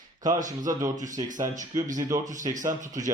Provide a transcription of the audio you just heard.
Karşımıza 480 çıkıyor. Bize 480 tutacak.